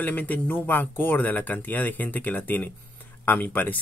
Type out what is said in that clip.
No va acorde a la cantidad de gente que la tiene, a mi parecer.